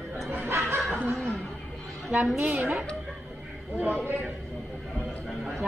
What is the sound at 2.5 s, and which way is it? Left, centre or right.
Speech, right.